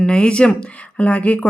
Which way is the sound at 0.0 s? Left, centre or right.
Left.